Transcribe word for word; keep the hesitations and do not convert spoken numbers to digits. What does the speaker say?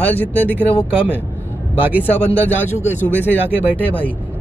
बाहर जितने दिख रहे वो कम है, बाकी सब अंदर जा चुके, सुबह से जाके बैठे भाई।